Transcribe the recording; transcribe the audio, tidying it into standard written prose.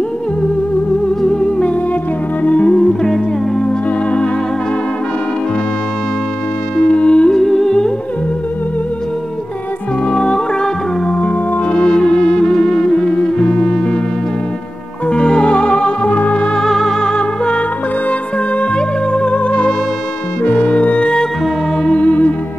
แม่จันกระจ่าง แต่สองเราตรง โอ้ ความหวังเมื่อสายลม เหลือคม